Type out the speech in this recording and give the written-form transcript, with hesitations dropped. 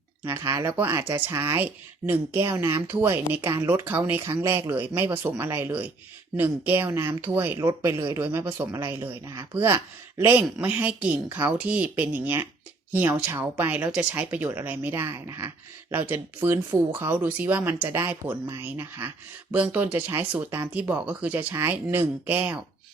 นะคะ แล้วก็อาจจะใช้1แก้วน้ำถ้วยในการลดเขาในครั้งแรกเลย ไม่ผสมอะไรเลย1แก้วน้ำถ้วยลดไปเลยโดยไม่ผสมอะไรเลยนะคะ เพื่อเร่งไม่ให้กิ่งเขาที่เป็นอย่างเงี้ยเหี่ยวเฉาไปแล้วจะใช้ประโยชน์อะไรไม่ได้นะคะ เราจะฟื้นฟูเขาดูซิว่ามันจะได้ผลไหมนะคะ เบื้องต้นจะใช้สูตรตามที่บอกก็คือจะใช้1แก้ว